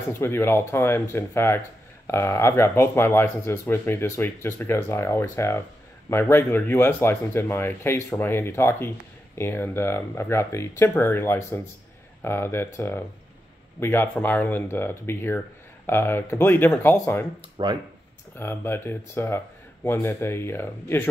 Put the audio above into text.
License with you at all times. In fact, I've got both my licenses with me this week just because I always have my regular U.S. license in my case for my HandyTalkie, and I've got the temporary license that we got from Ireland to be here. Completely different call sign, right? But it's one that they issue.